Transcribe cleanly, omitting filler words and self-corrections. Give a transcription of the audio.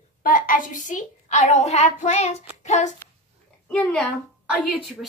But as you see, I don't have plans because, you know, a YouTuber.